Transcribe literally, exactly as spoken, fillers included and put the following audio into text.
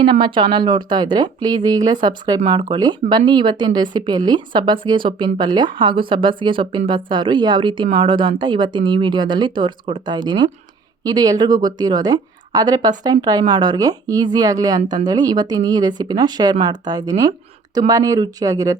ನಮ್ಮ ಚಾನಲ್ ನೋಡ್ತಾ ಇದ್ದರೆ ಪ್ಲೀಸ್ ಈಗಲೇ ಸಬ್ಸ್ಕ್ರೈಬ್ ಮಾಡ್ಕೊಳ್ಳಿ. ಬನ್ನಿ, ಇವತ್ತಿನ ರೆಸಿಪಿಯಲ್ಲಿ ಸಬ್ಬಸಿಗೆ ಸೊಪ್ಪಿನ ಪಲ್ಯ ಹಾಗೂ ಸಬ್ಬಸಿಗೆ ಸೊಪ್ಪಿನ ಬಸ್ಸಾರು ಯಾವ ರೀತಿ ಮಾಡೋದು ಅಂತ ಇವತ್ತಿನ ಈ ವಿಡಿಯೋದಲ್ಲಿ ತೋರಿಸ್ಕೊಡ್ತಾ ಇದ್ದೀನಿ. ಇದು ಎಲ್ರಿಗೂ ಗೊತ್ತಿರೋದೆ, ಆದರೆ first time try ಮಾಡೋರಿಗೆ ಈಸಿ ಆಗಲಿ ಅಂತಂದೇಳಿ ಇವತ್ತಿನ ಈ ರೆಸಿಪಿನ ಶೇರ್ ಮಾಡ್ತಾ ಇದ್ದೀನಿ. ತುಂಬಾ ರುಚಿಯಾಗಿರುತ್ತೆ.